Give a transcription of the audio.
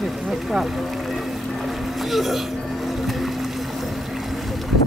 नमस्कार।